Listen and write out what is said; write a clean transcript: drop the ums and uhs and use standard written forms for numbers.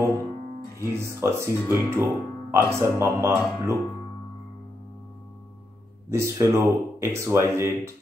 He's or she's going to ask her mama, look, this fellow XYZ.